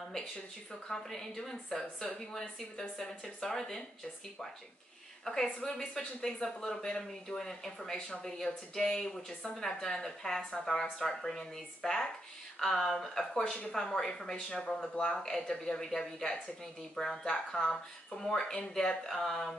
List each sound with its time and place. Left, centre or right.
0.8 s speech: centre
5.2 s speech: centre